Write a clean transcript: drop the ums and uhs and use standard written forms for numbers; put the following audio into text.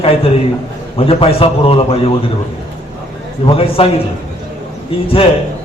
काहीतरी म्हणजे पैसा पुरवला पाहिजे वगैरे वगैरे. मी मगाशी सांगितलं की इथे.